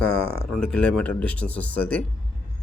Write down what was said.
2 kilometre distance వస్తుంది.